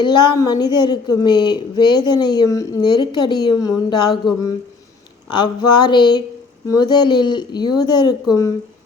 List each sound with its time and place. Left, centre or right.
0.0 s a woman's voice: centre
5.3 s a woman's voice: centre